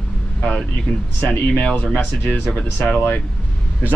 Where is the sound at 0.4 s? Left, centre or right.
Centre.